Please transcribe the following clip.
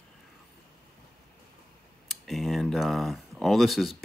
And all this is